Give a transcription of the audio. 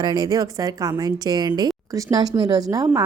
అనేది ఒకసారి కామెంట్ చేయండి. కృష్ణాష్టమి రోజున మా